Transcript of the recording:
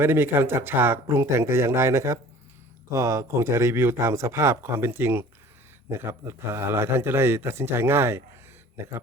ไม่ได้มีการจัดฉากปรุงแต่งแต่อย่างใดนะครับ ก็คงจะรีวิวตามสภาพความเป็นจริง นะครับถ้าหลายท่านจะได้ตัดสินใจง่าย นะครับ